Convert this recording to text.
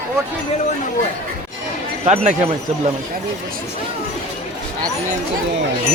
કાઢ નાખ્યા ભાઈ ચબલામાં.